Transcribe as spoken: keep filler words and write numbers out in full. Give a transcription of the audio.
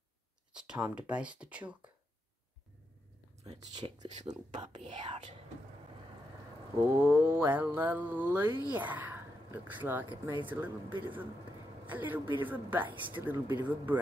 It's time to baste the chook. Let's check this little puppy out. Oh, hallelujah. Looks like it needs a little bit of a, a little bit of a baste, a little bit of a brush.